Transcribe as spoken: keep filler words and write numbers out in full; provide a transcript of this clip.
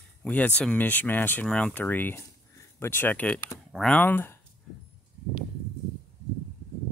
We had some mishmash in round three, but check it. Round.